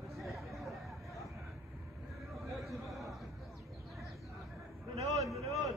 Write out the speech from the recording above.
من هون من هون.